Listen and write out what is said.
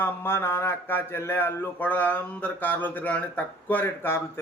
అమ్మ, నాన్న, అక్క, చెల్లె, అల్లు, కొడలు అందరు కార్లు తిరగాలని తక్కువ రేటు కార్లు.